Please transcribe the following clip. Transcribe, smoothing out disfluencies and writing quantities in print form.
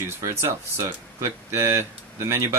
Choose for itself. So click the menu button.